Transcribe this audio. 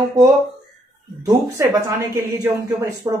को धूप से बचाने के लिए जो उनके ऊपर स्प्रे।